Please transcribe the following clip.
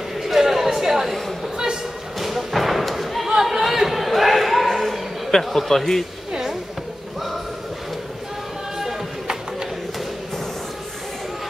Back with the heat. Yeah.